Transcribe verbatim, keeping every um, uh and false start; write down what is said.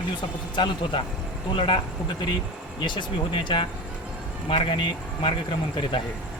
दिवसापासून चालत होता, तो लढा कुठंतरी यशस्वी होण्याच्या मार्गाने मार्गक्रमण करीत आहे.